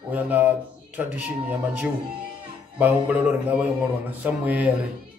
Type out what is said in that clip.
U ya nga tradition ya Majew vha humbulela uri nga vha yo ṅwalwa nga Samuele.